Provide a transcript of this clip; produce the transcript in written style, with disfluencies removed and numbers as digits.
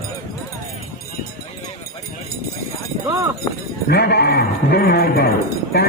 No ball.